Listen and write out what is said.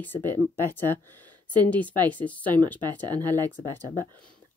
A bit better. Cindy's face is so much better and her legs are better. But